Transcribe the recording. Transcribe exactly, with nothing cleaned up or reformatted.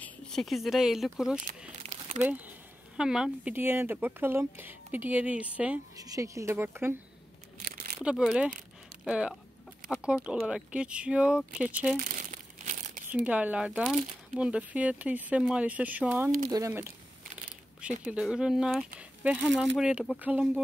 sekiz lira elli kuruş. Ve hemen bir diğerine de bakalım. Bir diğeri ise şu şekilde bakın. Bu da böyle e, akort olarak geçiyor. Keçe süngerlerden. Bunun da fiyatı ise maalesef şu an göremedim. Bu şekilde ürünler. Ve hemen buraya da bakalım.